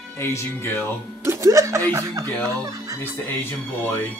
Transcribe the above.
Asian girl. Asian girl, Mr. Asian boy.